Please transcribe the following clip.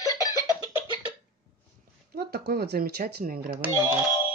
Вот такой вот замечательный игровой набор.